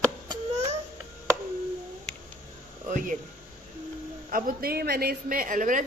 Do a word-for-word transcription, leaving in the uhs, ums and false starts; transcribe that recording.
और ये अब उतने ही मैंने इसमें एलोवेरा।